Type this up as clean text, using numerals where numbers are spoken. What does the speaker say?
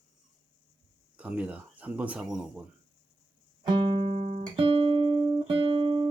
갑니다. 3번, 4번, 5번.